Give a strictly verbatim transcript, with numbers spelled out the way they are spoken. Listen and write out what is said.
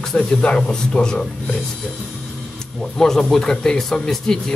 Кстати, Даркус тоже, в принципе. Вот. Можно будет как-то их совместить.